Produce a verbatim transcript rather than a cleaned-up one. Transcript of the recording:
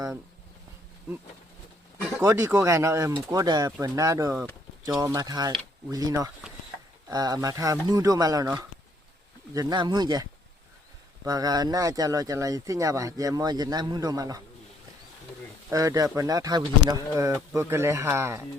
ကိုဒီကိုကနော်အမကိုဒပနာတော့ကြောမထားဝီလီနော်အာမထားမှုတို့မလောနော်ယနာမှုကြပါကနာကြလောကြလာစညာပါယမောယနာမှုတို့မလောအဲဒါပနာထားဝီလီနော်အဲပကလေဟာ။